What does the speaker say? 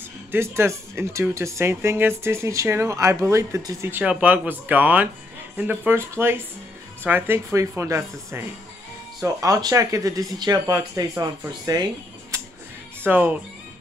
This doesn't do the same thing as Disney Channel. I believe the Disney Channel bug was gone in the first place. So I think Freeform does the same. So I'll check if the Disney Channel bug stays on for same. So.